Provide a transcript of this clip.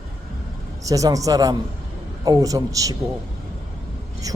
세상 사람 어우성치고.